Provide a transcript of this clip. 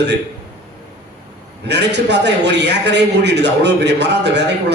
நினைச்சு பார்த்தா ஒரு ஏக்கரே மூடிடுது. அவ்வளவு பெரிய மரம் அந்த விதைக்குள்ள.